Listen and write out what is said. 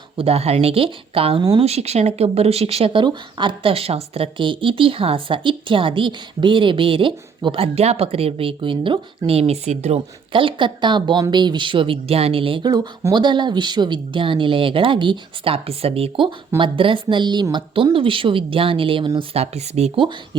ಉದಾಹರಣೆಗೆ ಕಾನೂನು ಶಿಕ್ಷಣಕ್ಕೆ ಒಬ್ಬರು ಶಿಕ್ಷಕರು, ಅರ್ಥಶಾಸ್ತ್ರಕ್ಕೆ, ಇತಿಹಾಸ ಇತ್ಯಾದಿ ಬೇರೆ ಬೇರೆ ಅಧ್ಯಾಪಕರಿರಬೇಕು ಎಂದು ನೇಮಿಸಿದರು. ಕಲ್ಕತ್ತಾ, ಬಾಂಬೆ ವಿಶ್ವವಿದ್ಯಾನಿಲಯಗಳು ಮೊದಲ ವಿಶ್ವವಿದ್ಯಾನಿಲಯಗಳಾಗಿ ಸ್ಥಾಪಿಸಬೇಕು. ಮದ್ರಾಸ್ನಲ್ಲಿ ಮತ್ತೊಂದು ವಿಶ್ವವಿದ್ಯಾನಿಲಯವನ್ನು ಸ್ಥಾಪಿಸಬೇಕು.